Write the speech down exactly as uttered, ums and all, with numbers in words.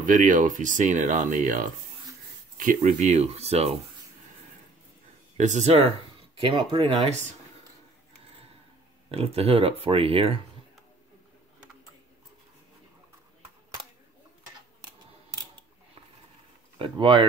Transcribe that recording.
Video if you've seen it on the uh, kit review. So this is her. Came out pretty nice. I lift the hood up for you here. That wire.